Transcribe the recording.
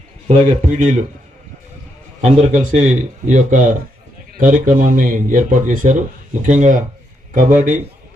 అలాగే పీడీలు అందరూ కలిసి ఈ యొక్క కార్యక్రమాన్ని ఏర్పాటు చేశారు. ముఖ్యంగా కబడ్డీ,